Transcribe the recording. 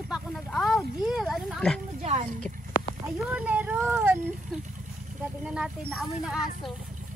Pa ako Oh, Jill, ano na amoy mo dyan? Ayun, meron. Teka, tingnan natin, naamoy ng aso.